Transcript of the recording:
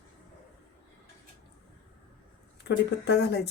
कढीपत्ता घालायचा.